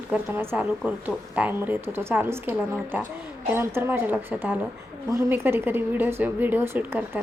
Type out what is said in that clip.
करताना चालू करतो, टायमर येतो, तो चालूच केला नव्हता. त्यानंतर माझ्या लक्षात आलं. म्हणून मी कधी कधी व्हिडिओ शूट करताना.